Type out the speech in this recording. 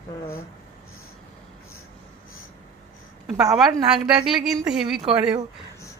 বাবার নাক ডাকলে কিন্তু হেভি করে ও।